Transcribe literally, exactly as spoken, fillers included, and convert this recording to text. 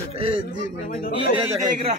ଏ।